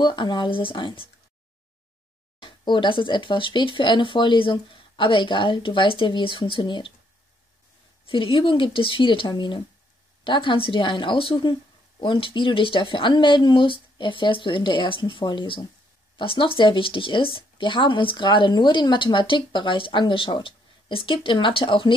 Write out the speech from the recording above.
Analysis 1. Oh, das ist etwas spät für eine Vorlesung, aber egal, du weißt ja, wie es funktioniert. Für die Übung gibt es viele Termine. Da kannst du dir einen aussuchen und wie du dich dafür anmelden musst, erfährst du in der ersten Vorlesung. Was noch sehr wichtig ist, wir haben uns gerade nur den Mathematikbereich angeschaut. Es gibt in Mathe auch